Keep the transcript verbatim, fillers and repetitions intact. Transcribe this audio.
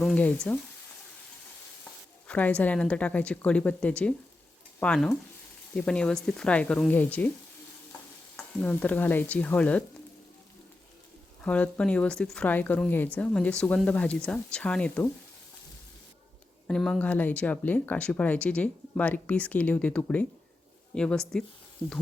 घ्यायचं. फ्राय झाल्यानंतर टाकायचे कढीपत्त्याचे पानं, ते पण व्यवस्थित फ्राय करून घ्यायचे. नंतर घालायची हळद. हळद पण व्यवस्थित फ्राय करून घ्यायचं, म्हणजे सुगंध भाजीचा छान येतो. आणि मग घालायचे आपले काशीफळाचे जे बारीक पीस केले होते तुकडे, व्यवस्थित धु.